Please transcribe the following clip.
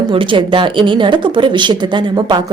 முடிச்சதுதான். இனி நடக்க போற விஷயத்தை தான் நம்ம பார்க்கணும்.